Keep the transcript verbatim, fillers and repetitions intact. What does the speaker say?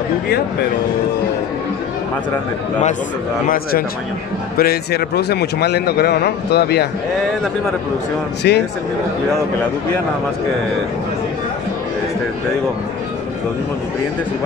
Dubia, pero más grande. La más, doble, la más choncha. Pero se reproduce mucho más lento, creo, ¿no? Todavía. Es la misma reproducción. ¿Sí? Es el mismo cuidado que la dubia, nada más que, este, te digo, los mismos nutrientes igual.